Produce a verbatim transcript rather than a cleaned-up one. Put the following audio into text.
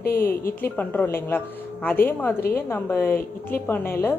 இட்லி பண்ணுறோம் இல்லைங்களா, அதே மாதிரியே நம்ம இட்லி பானையில்.